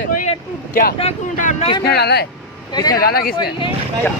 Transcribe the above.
तो ये तू क्या? क्यों डाला? किसने डाला है? किसने डाला? किसने? क्या?